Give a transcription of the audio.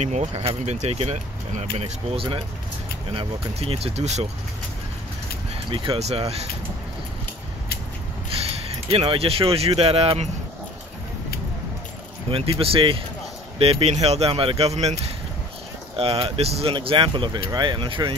Anymore. I haven't been taking it, and I've been exposing it, and I will continue to do so because you know, it just shows you that when people say they're being held down by the government, this is an example of it, right? And I'm showing